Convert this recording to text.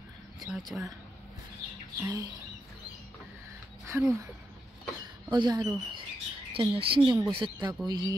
좋아 좋아. 아이, 하루 어제 하루 저녁 신경 못 썼다고.